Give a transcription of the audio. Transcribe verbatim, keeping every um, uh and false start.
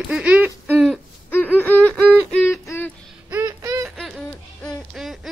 Mm-mm-mm. Mm-mm-mm-mm-mm. Mm-mm-mm-mm-mm.